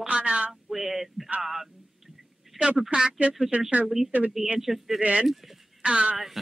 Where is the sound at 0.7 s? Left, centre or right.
Centre.